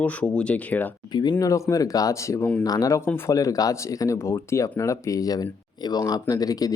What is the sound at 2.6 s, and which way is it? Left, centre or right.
Speech, left.